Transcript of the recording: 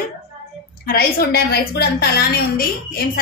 Rice వండాను, rice కూడా అంత అలానే ఉంది, ఏం.